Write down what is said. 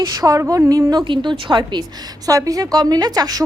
সর্বনিম্ন কিন্তু 6 পিস, 6 পিসের কম নিলে 400।